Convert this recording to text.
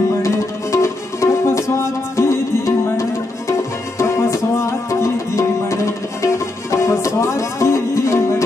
مړې، که په سوات کې دي مړې، که په سوات کې دي مړې، که په سوات کې دي.